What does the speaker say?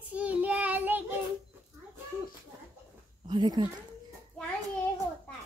सीढ़ियाँ है, लेकिन और देखो। यहाँ ये होता है।